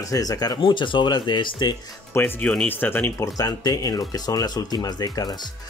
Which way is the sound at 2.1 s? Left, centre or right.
Left.